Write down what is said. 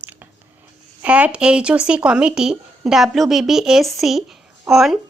At HOC committee WBBSC on.